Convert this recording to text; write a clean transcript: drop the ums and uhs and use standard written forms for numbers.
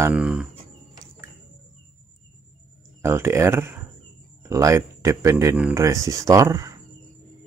LDR, Light Dependent Resistor.